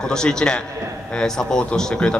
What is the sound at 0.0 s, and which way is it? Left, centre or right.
A man's voice, centre.